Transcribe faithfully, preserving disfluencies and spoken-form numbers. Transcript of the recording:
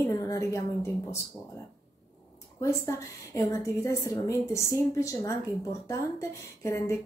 Non arriviamo in tempo a scuola. Questa è un'attività estremamente semplice ma anche importante che rende